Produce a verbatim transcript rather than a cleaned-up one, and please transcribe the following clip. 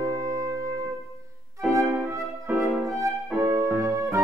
(no speech)